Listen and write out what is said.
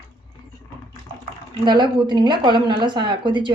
இந்த அளவுக்கு ஊற்றுனீங்களா குழம்பு நல்லா கொதிச்சு.